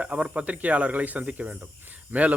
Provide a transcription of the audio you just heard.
அவர் பத்திரிகையாளர்களை சந்திக்க வேண்டும். மேலும்.